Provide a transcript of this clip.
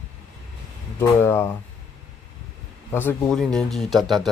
对啊，它是固定连接，哒哒哒。